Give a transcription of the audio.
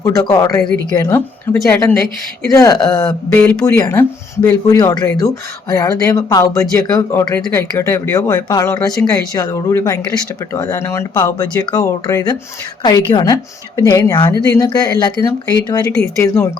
ഫുഡൊക്കെ ഓർഡർ ചെയ്തിരിക്കുമായിരുന്നു. അപ്പോൾ ചേട്ടൻ ഇത് ബേൽപൂരിയാണ്, ബേൽപൂരി ഓർഡർ ചെയ്തു. ഒരാൾ ഇതേ പാവ് ബജിയൊക്കെ ഓർഡർ ചെയ്ത് കഴിക്കോട്ടെ. എവിടെയോ പോയപ്പോൾ ആൾ ഒരു പ്രാവശ്യം കഴിച്ചു, അതോടുകൂടി ഭയങ്കര ഇഷ്ടപ്പെട്ടു. അത് കാരണം കൊണ്ട് പാവ് ബജിയൊക്കെ ഓർഡർ ചെയ്ത് കഴിക്കുവാണ്. അപ്പം ഞാനിതിൽ നിന്നൊക്കെ എല്ലാത്തിനും കൈയിട്ട് വാരി ടേസ്റ്റ് ചെയ്ത് നോക്കി.